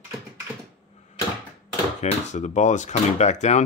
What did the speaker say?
Okay, so the ball is coming back down